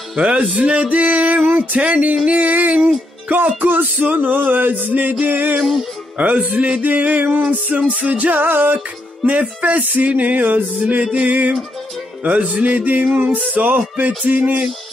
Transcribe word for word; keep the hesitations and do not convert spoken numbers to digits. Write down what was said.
Özledim teninin kokusunu özledim. Özledim sımsıcak nefesini özledim. Özledim sohbetini.